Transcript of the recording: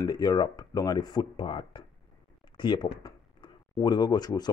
Yuh wrap down a di footpath, tape up. Who did go go through some